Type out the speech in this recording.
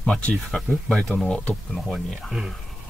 まあ、チーフ格、バイトのトップの方に。